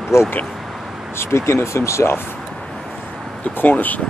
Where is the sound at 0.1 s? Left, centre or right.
Left.